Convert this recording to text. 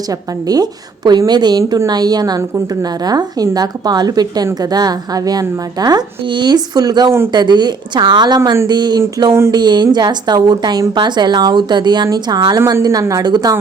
చెప్పండి. పొయ్యి మీద ఏంటున్నాయి అని అనుకుంటున్నారా? ఇందాక పాలు పెట్టాను కదా, అవే అన్నమాట. పీస్ఫుల్గా ఉంటుంది. చాలామంది ఇంట్లో ఉండి ఏం చేస్తావు, టైంపాస్ ఎలా అవుతుంది అని చాలామంది నన్ను అడుగుతూ.